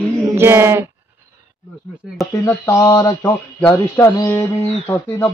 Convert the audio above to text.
जय। स्वस्ति न तारक्षो अरिष्टनेमि स्वस्ति न।